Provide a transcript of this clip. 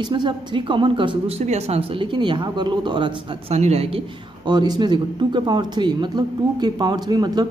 इसमें से आप 3 कॉमन कर सकते हो, उससे भी आसान से, लेकिन यहाँ कर लो तो और आसानी रहेगी। और इसमें देखो 2 के पावर 3 मतलब 2 के पावर 3 मतलब।